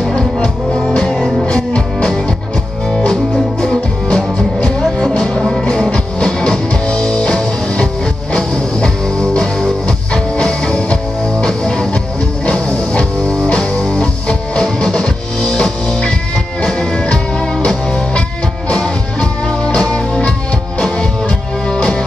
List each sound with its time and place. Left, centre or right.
1.1 s music: centre
1.5 s music: centre
3.6 s music: centre
18.7 s music: left